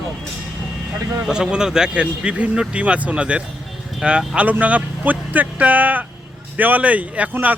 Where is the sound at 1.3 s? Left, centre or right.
Centre.